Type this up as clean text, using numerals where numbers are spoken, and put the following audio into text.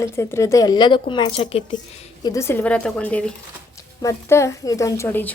ಕಾಣಿಸ್ತೈತ್ರಿ ಇದು, ಎಲ್ಲದಕ್ಕೂ ಮ್ಯಾಚ್ ಆಕೈತಿ. ಇದು ಸಿಲ್ವರ ತೊಗೊಂಡೇವಿ. ಮತ್ತು ಇದೊಂದು ಜೋಡಿ.